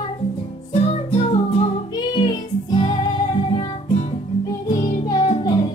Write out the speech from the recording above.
Solo quisiera pedirte.